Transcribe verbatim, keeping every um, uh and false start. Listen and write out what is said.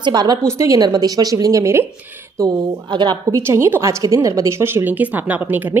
से बार बार पूछते हो, ये नर्मदेश्वर शिवलिंग है मेरे, तो अगर आपको भी चाहिए तो आज के दिन नर्मदेश्वर शिवलिंग की स्थापना आप अपने घर में।